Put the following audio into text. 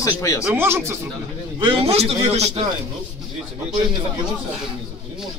Ми можемо це зробити? Ви його можете Ми його витащити? питаємо. Ну, дивіться, якщо він не захоче адмінзакон, він може.